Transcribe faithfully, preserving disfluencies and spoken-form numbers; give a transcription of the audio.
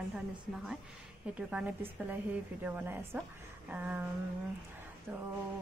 নিচিনা হয়, সেইটো কাৰণে পিছফালে সেই ভিডিঅ' বনাই আছোঁ। তো।